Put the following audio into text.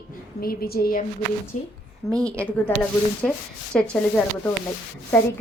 మీ విజయం గురించి, మీ ఎదుగుదల గురించే చర్చలు జరుగుతూ ఉన్నాయి. సరిగ్గా.